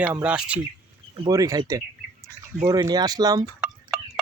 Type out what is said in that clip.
আমরা আসছি বড়ি খাইতে, বড়ি নিয়ে আসলাম।